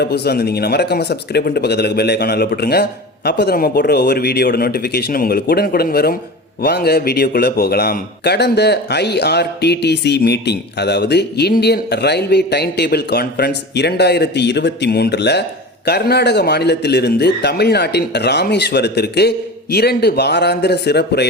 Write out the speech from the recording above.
புதுசாக வந்திருந்தீங்கன்னா மறக்காம சப்ஸ்கிரைப் பண்ணிட்டு பக்கத்தில் பெல் ஐக்கான போட்டுருங்க. அப்போ நம்ம போடுற ஒவ்வொரு வீடியோட நோட்டிஃபிகேஷனும் உங்களுக்கு உடனுக்குடன் வரும். வாங்க வீடியோக்குள்ள போகலாம். கடந்த IRTTC meeting, அதாவது Indian railway time table conference 2023 Karnataka மாநிலத்திலிருந்து தமிழ்நாட்டின் ராமேஸ்வரத்திற்கு 2 வாராந்திர சிறப்பு ரயில்.